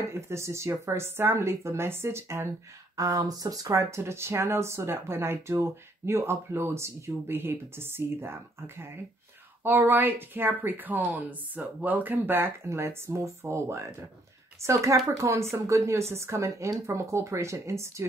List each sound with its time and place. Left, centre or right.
0.1 s speech: right
3.0 s a woman's voice: right